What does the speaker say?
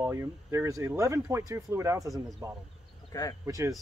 Volume. There is 11.2 fluid ounces in this bottle. Okay. Which is